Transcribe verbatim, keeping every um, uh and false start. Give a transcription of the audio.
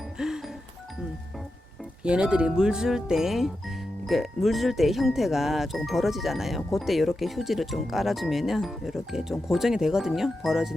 음. 얘네들이 물 줄 때, 물 줄 때 형태가 조금 벌어지잖아요. 그때 이렇게 휴지를 좀 깔아주면은 이렇게 좀 고정이 되거든요. 벌어진.